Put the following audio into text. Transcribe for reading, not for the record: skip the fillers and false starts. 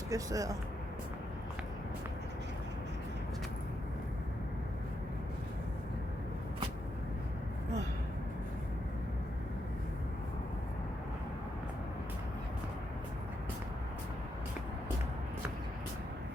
죽겠어요.